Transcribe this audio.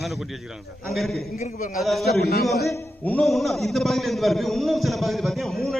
கொட்டி வச்சுக்கிறாங்க சார். அங்க இருக்கு. இங்க இருக்கு பாருங்க. அதாவது இது வந்து இன்னும் இந்த பகுதியில இருந்து இருக்கு. இன்னும் சில பகுதி பார்த்தீங்கன்னா 3.